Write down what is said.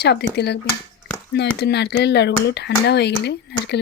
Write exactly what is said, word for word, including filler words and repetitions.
চাপ দিতে লাগবে, নয়তো নারকেলের লাড়ুগুলো ঠান্ডা হয়ে গেলে নারকেল।